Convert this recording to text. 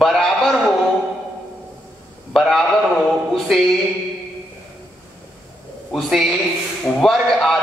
बराबर हो उसे वर्ग।